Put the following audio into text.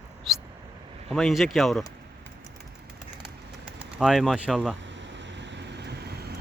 Ama inecek yavru. Hay maşallah.